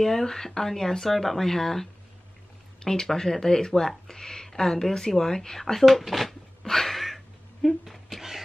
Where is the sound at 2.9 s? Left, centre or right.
Centre.